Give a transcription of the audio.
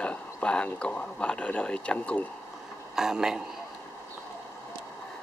Và hằng có và đời đời chẳng cùng. Amen.